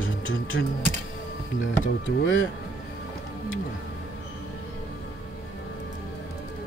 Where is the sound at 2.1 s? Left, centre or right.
Left.